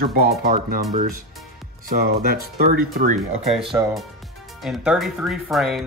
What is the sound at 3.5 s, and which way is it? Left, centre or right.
Speech, centre.